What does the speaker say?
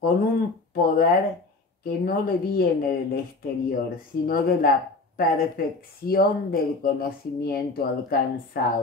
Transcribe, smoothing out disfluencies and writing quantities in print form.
Con un poder que no le viene del exterior, sino de la perfección del conocimiento alcanzado.